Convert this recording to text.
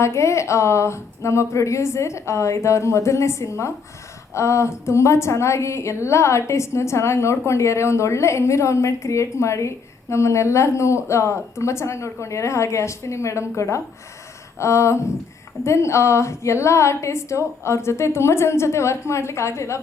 ಹಾಗೆ ನಮ್ಮ ಪ್ರೊಡ್ಯೂಸರ್, ಇದು ಅವ್ರ ಮೊದಲನೇ ಸಿನಿಮಾ. ತುಂಬ ಚೆನ್ನಾಗಿ ಎಲ್ಲ ಆರ್ಟಿಸ್ಟ್ನು ಚೆನ್ನಾಗಿ ನೋಡ್ಕೊಂಡಿದ್ದಾರೆ. ಒಂದು ಒಳ್ಳೆ ಎನ್ವಿರಾನ್ಮೆಂಟ್ ಕ್ರಿಯೇಟ್ ಮಾಡಿ ನಮ್ಮನ್ನೆಲ್ಲರನ್ನೂ ತುಂಬ ಚೆನ್ನಾಗಿ ನೋಡ್ಕೊಂಡಿದ್ದಾರೆ. ಹಾಗೆ ಅಶ್ವಿನಿ ಮೇಡಮ್ ಕೂಡ. Then ಎಲ್ಲ ಆರ್ಟಿಸ್ಟು ಅವ್ರ ಜೊತೆ, ತುಂಬ ಜನ ಜೊತೆ ವರ್ಕ್ ಮಾಡ್ಲಿಕ್ಕೆ ಆಗಲಿಲ್ಲ.